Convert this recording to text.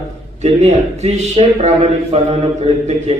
त्यांनी अतिशय प्रामाणिकपणानं प्रयत्न केले.